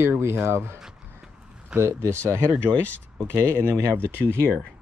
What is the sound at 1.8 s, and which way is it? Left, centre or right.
Speech, right.